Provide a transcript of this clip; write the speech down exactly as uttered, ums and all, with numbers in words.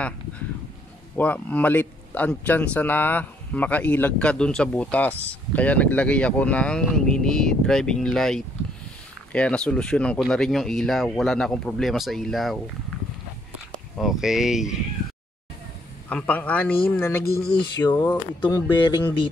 Wa, malit ang tsansa na makailag ka dun sa butas. Kaya naglagay ako ng mini driving light. Kaya nasolusyonan ko na rin yung ilaw. Wala na akong problema sa ilaw. Okay. Ang pang-anim na naging issue, itong bearing dito.